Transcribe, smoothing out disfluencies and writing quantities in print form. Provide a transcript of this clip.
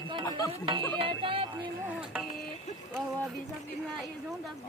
قد ألقي ابن موتي وهو بصف فائز.